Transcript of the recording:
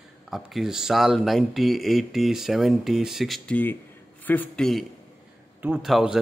आपकी साल 90, 80, 70, 60, 50, 2000।